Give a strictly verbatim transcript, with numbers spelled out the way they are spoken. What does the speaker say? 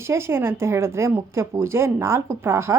ವಿಶೇಷ ಏನಂತ ಹೇಳಿದ್ರೆ ಮುಖ್ಯ ಪೂಜೆ ನಾಲ್ಕು ಪ್ರಾಹ.